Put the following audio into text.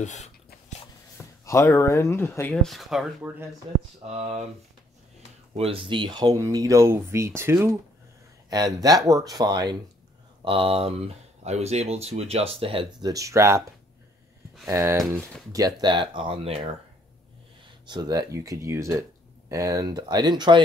Higher end, I guess, cardboard headsets was the Homido V2, and that worked fine. I was able to adjust the strap and get that on there so that you could use it. And I didn't try